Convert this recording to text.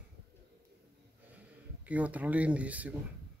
Aqui outra lindíssima.